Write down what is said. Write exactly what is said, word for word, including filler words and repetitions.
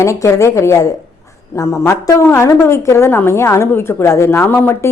நினைக்கிறதே கிடையாது. நம்ம மற்றவங்க அனுபவிக்கிறத நம்ம ஏன் அனுபவிக்கக்கூடாது? நாம் மட்டும்.